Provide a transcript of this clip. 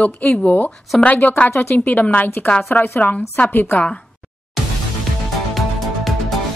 លោក Evo សម្រេចយកការចុះចេញពីតំណែងជាការស្រោចស្រង់សភាពការ។